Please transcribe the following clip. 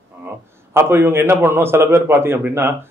அப்போ இவங்க என்ன பண்ணணும், சில பேர் பார்த்தீங்க அப்படின்னா